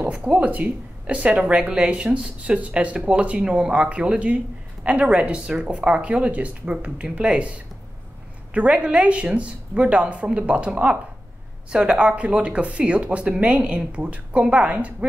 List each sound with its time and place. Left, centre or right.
0.0 s a woman's voice: centre